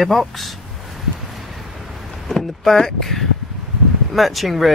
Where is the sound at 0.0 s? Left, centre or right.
Centre.